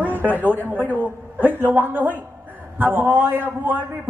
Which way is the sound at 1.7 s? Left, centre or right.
Right.